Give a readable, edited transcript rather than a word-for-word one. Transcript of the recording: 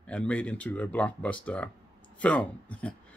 and made into a blockbuster film.